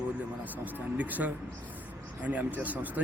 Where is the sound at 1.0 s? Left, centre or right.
Right.